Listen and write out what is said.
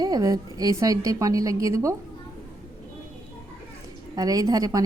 এবার এই সাইডটায় পানি লাগিয়ে দেবো, আর এই ধারে পানি।